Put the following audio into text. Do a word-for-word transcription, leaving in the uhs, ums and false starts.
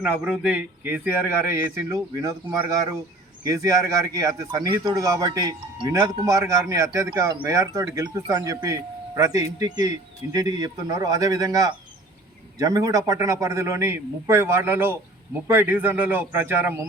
అభివృద్ధి కేసీఆర్ గారే చేసిండ్లు. వినోద్ కుమార్ గారు కేసీఆర్ గారికి అతి సన్నిహితుడు కాబట్టి వినోద్ కుమార్ గారిని అత్యధిక మేయర్తో గెలిపిస్తా అని చెప్పి ప్రతి ఇంటికి ఇంటింటికి చెప్తున్నారు. అదేవిధంగా జమ్మికుంట పట్టణ పరిధిలోని ముప్పై వార్డులలో, ముప్పై డివిజన్లలో ప్రచారం.